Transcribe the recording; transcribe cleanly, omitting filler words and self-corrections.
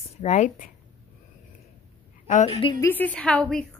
Right? This is how we